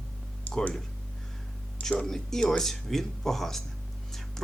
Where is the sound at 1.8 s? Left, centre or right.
Centre.